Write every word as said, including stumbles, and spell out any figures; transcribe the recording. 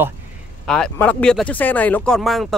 Đấy, mà đặc biệt là chiếc xe này nó còn mang.